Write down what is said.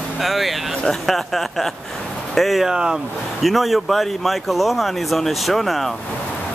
Oh yeah. Hey, you know your buddy Michael Lohan is on the show now.